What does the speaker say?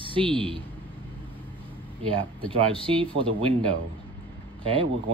C. Yeah, the drive C for the window. Okay, we're going.